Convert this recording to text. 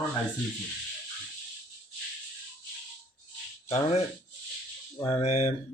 Licence. তার মানে মানে।